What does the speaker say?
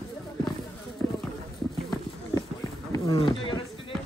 うん。